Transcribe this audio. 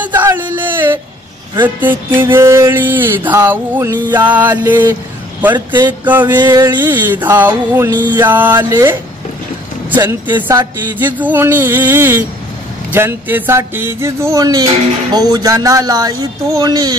जाळले. प्रत्येक वेळी धावून आले, प्रत्येक वेळी धावून आले. जनतेसाठी झिजूनी, जनतेसाठी झिजूनी, बहुजनाला इथूनी.